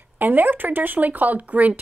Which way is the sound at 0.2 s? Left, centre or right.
Right.